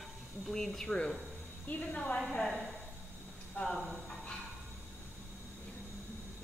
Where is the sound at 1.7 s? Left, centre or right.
Left.